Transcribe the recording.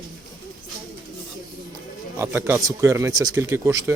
А така цукерниця скільки коштує?